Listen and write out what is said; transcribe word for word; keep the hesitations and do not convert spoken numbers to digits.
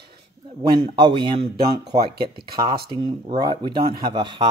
When O E M don't quite get the casting right, we don't have a hard